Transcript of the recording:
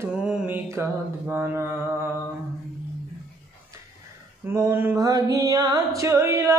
তুমি কাঁদবা না। মন ভাগিয়া চইলা।